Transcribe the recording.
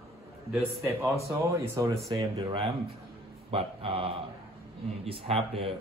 The step also is all the same, the ramp, but it's have the